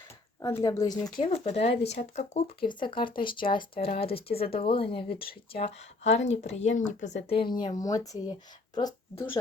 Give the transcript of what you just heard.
А для близнюків випадає десятка кубків. Це карта щастя, радості, задоволення від життя, гарні, приємні, позитивні емоції. Просто дуже.